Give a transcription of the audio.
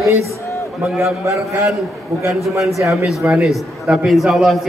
Ciamis menggambarkan bukan cuma Ciamis manis, tapi insya Allah.